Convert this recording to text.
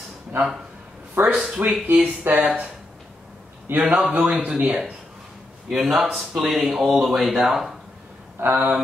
Now, first tweak is that you're not going to the end. You're not splitting all the way down.